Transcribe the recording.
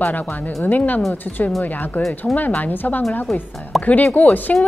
라고 하는 은행나무 추출물 약을 정말 많이 처방을 하고 있어요. 그리고 식물